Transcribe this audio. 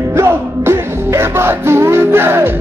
No dick in my DNA.